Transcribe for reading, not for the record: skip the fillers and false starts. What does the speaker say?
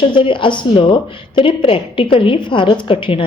जरी असलं तरी प्रॅक्टिकली फारच कठीण.